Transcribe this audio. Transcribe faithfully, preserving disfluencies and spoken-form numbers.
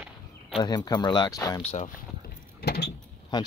Let him come relax by himself.